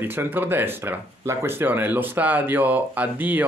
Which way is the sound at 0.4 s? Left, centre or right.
Right.